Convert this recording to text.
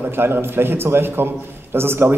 Einer kleineren Fläche zurechtkommen. Das ist, glaube ich,